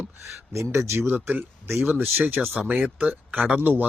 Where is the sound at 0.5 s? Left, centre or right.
Right.